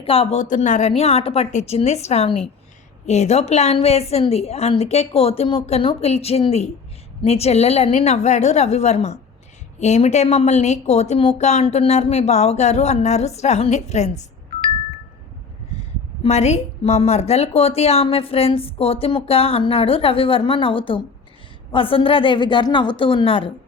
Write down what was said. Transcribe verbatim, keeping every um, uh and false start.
కాబోతున్నారని ఆట పట్టించింది శ్రావణి. ఏదో ప్లాన్ వేసింది, అందుకే కోతి ముక్కను పిలిచింది నీ చెల్లెలని నవ్వాడు రవివర్మ. ఏమిటే మమ్మల్ని కోతి ముక్క అంటున్నారు మీ బావగారు అన్నారు శ్రావణి ఫ్రెండ్స్. మరి మా మర్దల కోతి ఆమె ఫ్రెండ్స్, కోతి ముక్క అన్నాడు రవివర్మ నవ్వుతూ. వసుంధరాదేవి గారు నవ్వుతూ ఉన్నారు.